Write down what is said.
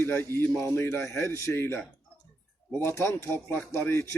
İmanıyla, her şeyiyle bu vatan toprakları için.